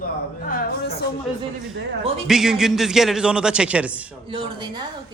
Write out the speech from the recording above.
Ha, orası onun özeli bir de. Yani. Bir gün gündüz geliriz, onu da çekeriz. Lo ordenado.